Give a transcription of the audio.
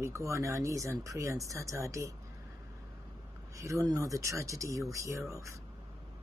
We go on our knees and pray and start our day. You don't know the tragedy you'll hear of.